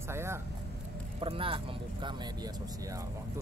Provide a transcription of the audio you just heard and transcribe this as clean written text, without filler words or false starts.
Saya pernah membuka media sosial waktu.